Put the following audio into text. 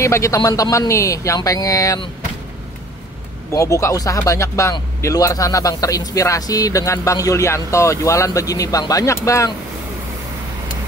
Bagi teman-teman nih yang pengen mau buka usaha banyak Bang di luar sana Bang, terinspirasi dengan Bang Yulianto jualan begini Bang, banyak Bang.